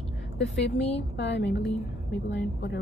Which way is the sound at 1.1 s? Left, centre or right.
Left.